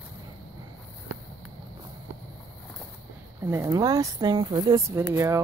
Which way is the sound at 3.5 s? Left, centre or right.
Centre.